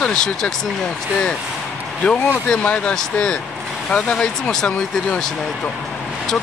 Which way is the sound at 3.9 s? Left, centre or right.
Centre.